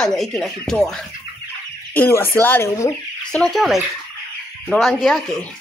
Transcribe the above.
Hiki nakitoa ili wasilale humu. Si unakiona hiki? Ndo rangi yake.